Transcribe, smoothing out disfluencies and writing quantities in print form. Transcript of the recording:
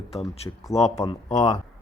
Там, чи клапан А.